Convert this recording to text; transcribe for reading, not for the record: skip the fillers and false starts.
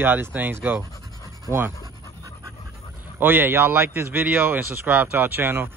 How these things go. One. Oh yeah, y'all like this video and subscribe to our channel.